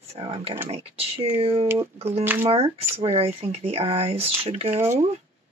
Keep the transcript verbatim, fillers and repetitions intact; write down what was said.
So I'm gonna make two glue marks where I think the eyes should go.